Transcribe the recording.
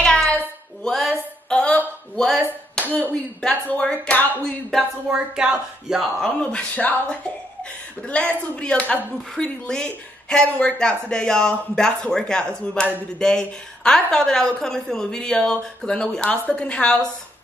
Hey guys, what's up? What's good? We about to work out. We about to work out. Y'all, I don't know about y'all, but the last two videos, I've been pretty lit. Haven't worked out today, y'all. About to work out. That's what we about to do today. I thought that I would come and film a video because I know we all stuck in the house.